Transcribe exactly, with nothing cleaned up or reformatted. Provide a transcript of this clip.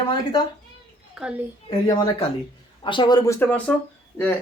মানে কিতা? কালি। এরিয়া মানে কালি। আশা করি বুঝতে পারছো যে।